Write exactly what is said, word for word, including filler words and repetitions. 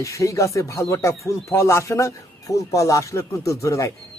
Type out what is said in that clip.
সেই গাছে ভালো একটা ফুল ফল আসে না, ফুল ফল আসলে কিন্তু ঝরে যায়।